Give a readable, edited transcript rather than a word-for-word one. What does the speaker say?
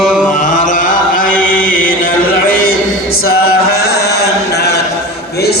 ما رأينا العيسى هنت.